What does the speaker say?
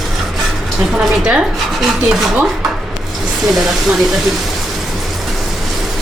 এখন আমি এটা উল্টিয়ে দিব। বিসমিল্লাহির রহমানির রহিম।